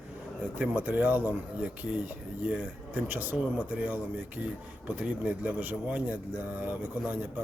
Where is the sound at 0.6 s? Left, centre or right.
Right.